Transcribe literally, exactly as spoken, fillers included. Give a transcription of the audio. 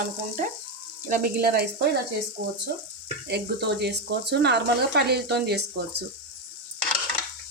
అనుకుంటే ఇలా మిగిలిన రైస్తో ఇలా చేసుకోవచ్చు. ఎగ్గుతో చేసుకోవచ్చు, నార్మల్గా పల్లీలతో చేసుకోవచ్చు.